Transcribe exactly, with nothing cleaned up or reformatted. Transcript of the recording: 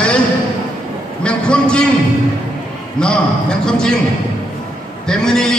ແມ່ນຄວາມຈິງເນາະ ແມ່ນຄວາມຈິງ ແຕ່ມື້ນີ້.